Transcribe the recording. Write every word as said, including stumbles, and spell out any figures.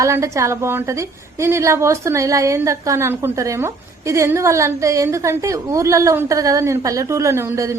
అంటే చాలా బాగుంటది. నేను ఇలా పోస్తున్నా, ఇలా ఏందక్క అని అనుకుంటారేమో. ఇది ఎందువల్ల అంటే, ఎందుకంటే ఊర్లలో ఉంటారు కదా, నేను పల్లెటూరులోనే ఉండేది.